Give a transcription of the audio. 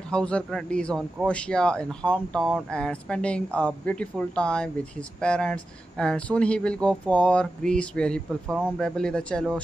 Hauser currently is on Croatia in hometown and spending a beautiful time with his parents, and soon he will go for Greece where he perform Rebeli the cello.